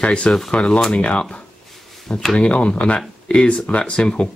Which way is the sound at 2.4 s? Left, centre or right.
Left.